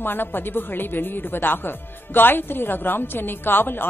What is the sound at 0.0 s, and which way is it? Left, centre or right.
Speech, left.